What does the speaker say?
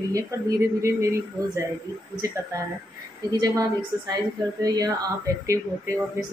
है, पर धीरे धीरे मेरी हो जाएगी, मुझे पता है। क्योंकि जब आप एक्सरसाइज करते हो या आप एक्टिव होते हो अपने।